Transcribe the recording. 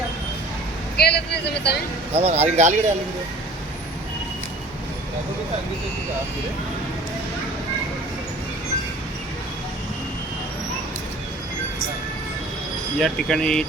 गेलंच नाही जमत आम्ही. थांबा ना, अलीकडे अलीकडे अलीकडे. या ठिकाणी.